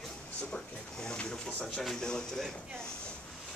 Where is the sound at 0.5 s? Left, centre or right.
Centre.